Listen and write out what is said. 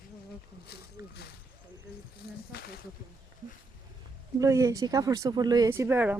লই আইছি কাপড় চোপড় লই আইছি বেড়া।